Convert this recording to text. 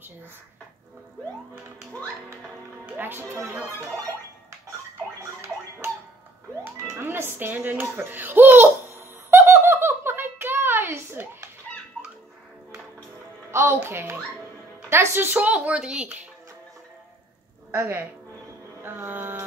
Which is actually kind of helpful. I'm gonna stand on you for. Oh! Oh my gosh! Okay. That's just troll worthy. Okay.